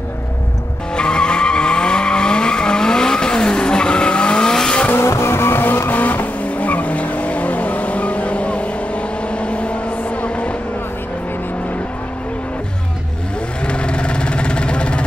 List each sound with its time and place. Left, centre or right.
0.9 s vehicle: left
4.9 s vehicle: left
5.9 s vehicle: left
13.7 s vehicle: left